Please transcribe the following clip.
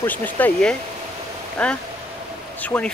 Christmas Day, yeah? Huh?